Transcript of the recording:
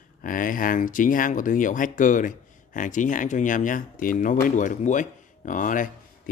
Đấy, hàng chính hãng của thương hiệu Hacker này, hàng chính hãng cho anh em nhá, thì nó mới đuổi được muỗi. Đó đây.